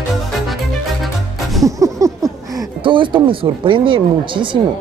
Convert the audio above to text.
Todo esto me sorprende muchísimo.